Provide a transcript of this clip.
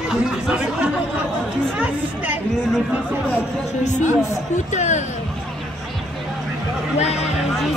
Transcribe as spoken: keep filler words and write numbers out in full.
Je suis une scooter. Ouais, je